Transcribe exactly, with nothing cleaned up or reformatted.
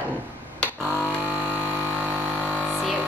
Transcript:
See it.